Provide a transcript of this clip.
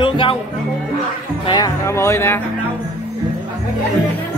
Thương không? Nè, 10 nè.